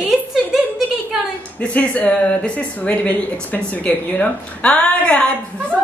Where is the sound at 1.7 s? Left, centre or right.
Left.